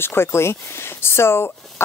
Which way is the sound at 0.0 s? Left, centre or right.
Left.